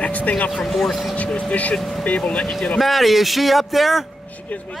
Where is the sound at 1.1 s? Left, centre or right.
Left.